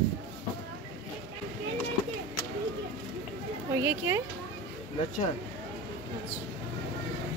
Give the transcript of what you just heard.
और ये क्या है? लच्छा। अच्छा।